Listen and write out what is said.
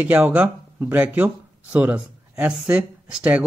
क्या होगा? ब्रैकियोसोरस। एस से स्टेगो।